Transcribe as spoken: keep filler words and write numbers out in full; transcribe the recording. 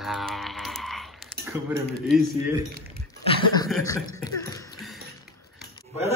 कमरे में एसी है।